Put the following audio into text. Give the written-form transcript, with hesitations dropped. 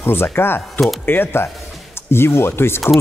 Крузака, то это его, то есть